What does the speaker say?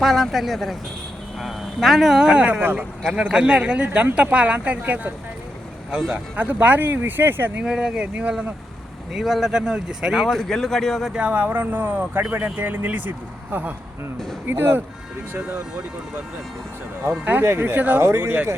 ಪಾಲ ಅಂತ ಅಲ್ಲಿ ಅದರ ಹೆಸರು. ನಾನು ಕನ್ನಡದಲ್ಲಿ? ಕನ್ನಡದಲ್ಲಿ ದಂತಪಾಲ ಅಂತ ಅದಕ್ಕೆ ಹೆಸರು. ಹೌದಾ? ಅದು ಭಾರಿ ವಿಶೇಷ. ನೀವು ಹೇಳಿದಾಗೆ ನೀವೆಲ್ಲದನ್ನು ಸರಿ. ನಾವು ಅದು ಗೆಲ್ಲು ಕಡಿಯುವಾಗ ಅವರನ್ನು ಕಡಿಬೇಡಿ ಅಂತ ಹೇಳಿ ನಿಲ್ಲಿಸಿದ್ದು. ಇದು ರಿಕ್ಷಾದವರು ಓಡಿಕೊಂಡು ಬಂದ್ರೆ ಅಂತೆ ರಿಕ್ಷಾದವರು. ಅವ್ರು ರೂಢಿಯಾಗಿದೆ ರಿಕ್ಷಾದವರು ಅವರಿಗೆ.